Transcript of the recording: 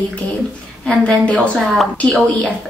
UK. And then they also have TOEFL.